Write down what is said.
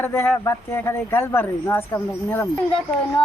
দেহা বাদ খেয়ে খালি গাল পারে না, আজকে আমরা নিলাম। দেখো।